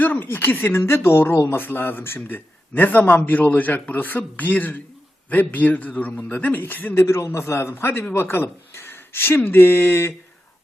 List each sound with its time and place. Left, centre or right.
0.0 s speech: left
6.9 s a man's voice: left